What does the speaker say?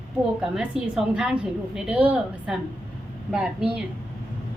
ปู่ก็มาซี้ช่องทางให้ลูกแหน่เด้อว่าซั่น บาดนี้